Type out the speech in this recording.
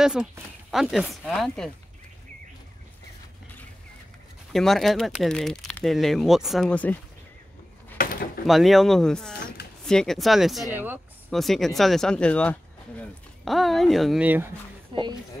Eso, antes. Antes. ¿Qué marca es? Telebox, algo así. Valía unos 100 quetzales. Telebox. Unos 100 quetzales antes, va. Ay, Dios mío. Sí.